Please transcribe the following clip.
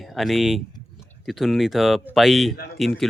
आणि तिथून इथं पायी 3 किलो.